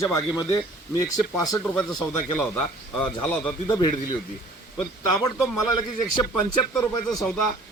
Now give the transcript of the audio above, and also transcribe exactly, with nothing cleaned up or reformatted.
बागेमध्ये मी एकशे पासष्ट रुपयाचा सौदा केला होता, अ, झाला होता, तिथं भेट दिली होती. पण ताबडतोब मला लगेच एकशे पंच्याहत्तर रुपयाचा सौदा.